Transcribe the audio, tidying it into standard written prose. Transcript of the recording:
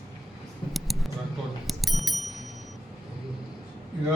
Rathod. ಈಗ.